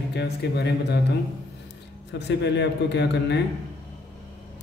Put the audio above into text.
क्या उसके बारे में बताता हूँ। सबसे पहले आपको क्या करना है,